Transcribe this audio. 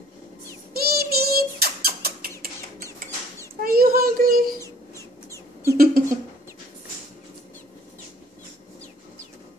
Beep, beep. Are you hungry?